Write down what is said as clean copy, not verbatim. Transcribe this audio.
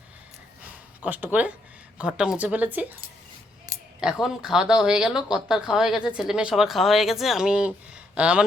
কষ্ট করে ঘরটা মুছে ফেলেছি। এখন খাওয়া দাওয়া হয়ে গেল, কর্তার খাওয়া হয়ে গেছে, ছেলে মেয়ে সবার খাওয়া হয়ে গেছে। আমি আমার।